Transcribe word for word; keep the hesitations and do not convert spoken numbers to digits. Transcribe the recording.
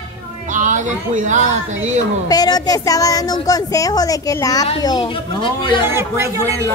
Ah, descuidada, te dijo. Pero te estaba dando un consejo de que el apio. No, ya después fue el